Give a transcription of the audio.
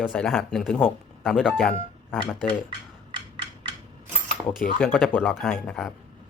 ใส่รหัส 1-6 ตามด้วยดอกจันรหัส master โอเค เครื่องก็จะปลดล็อกให้นะครับ